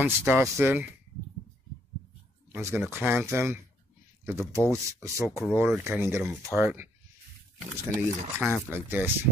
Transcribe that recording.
Stops in. I'm just going to clamp them because the bolts are so corroded, I can't even get them apart. I'm just going to use a clamp like this.